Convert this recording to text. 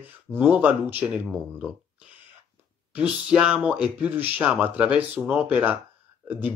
nuova luce nel mondo. Più siamo e più riusciamo attraverso un'opera di